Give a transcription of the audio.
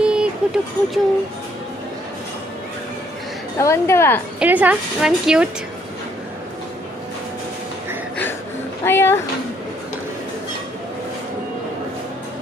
কুটু কুচু। লৱণ দেৱা, এইটো চা, ইমান কিউট। আয়া।